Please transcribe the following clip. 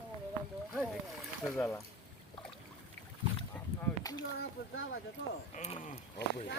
জ্বালা। হবে।